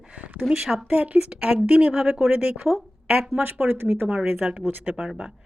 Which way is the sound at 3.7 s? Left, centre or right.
Right.